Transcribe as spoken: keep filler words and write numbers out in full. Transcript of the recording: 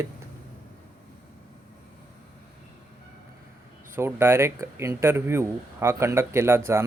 So direct interview हा conduct केला जाणार.